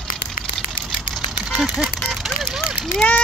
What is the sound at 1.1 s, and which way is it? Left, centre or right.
Vehicle, centre.